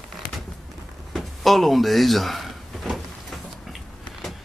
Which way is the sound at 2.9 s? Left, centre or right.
Centre.